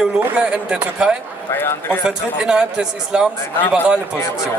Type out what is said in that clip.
Theologe in der Türkei und vertritt innerhalb des Islams liberale Positionen.